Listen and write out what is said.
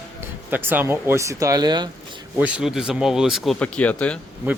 Так само ось Італія. Ось люди замовили склопакети. Ми